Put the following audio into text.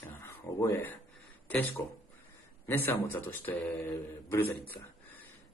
Ovo je teško, ne samo zato što je brzalica.